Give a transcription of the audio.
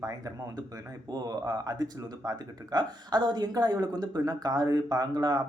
பயங்கரமா வந்து பார்த்தீங்கன்னா இப்போ அதிர்ச்சியில வந்து பார்த்துக்கிட்டு இருக்கா. அதாவது எங்கடா இவளுக்கு வந்து பார்த்தீங்கன்னா காரு, பங்களா.